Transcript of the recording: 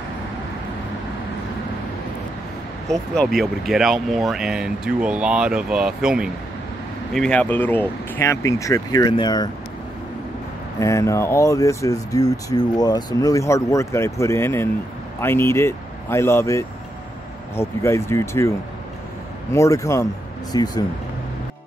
Hopefully I'll be able to get out more and do a lot of filming. Maybe have a little camping trip here and there. And all of this is due to some really hard work that I put in, and I need it. I love it. I hope you guys do too. More to come. See you soon.